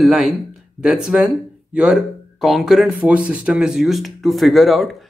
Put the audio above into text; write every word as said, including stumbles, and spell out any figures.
Line, that's when your concurrent force system is used to figure out